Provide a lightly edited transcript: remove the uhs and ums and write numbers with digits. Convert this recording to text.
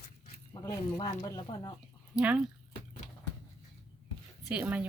มักเล่นหมู่บ้านเบิดแล้วป่ะเนาะ ยัง ซื้อมาอยู่.